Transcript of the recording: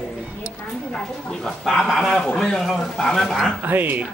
เดี๋ยวก่อนป๋ามาผมไม่ยังครับป๋ามาป๋า ให้